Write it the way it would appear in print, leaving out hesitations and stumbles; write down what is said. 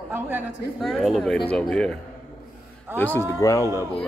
Oh, we gotta go to the third. The elevators over here. This is the ground level.